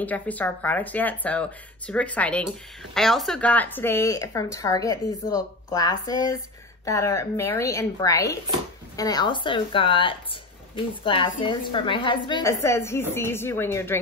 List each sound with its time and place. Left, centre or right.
0.0 s a woman's voice: centre